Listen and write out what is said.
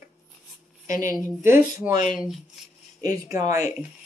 And then this one is got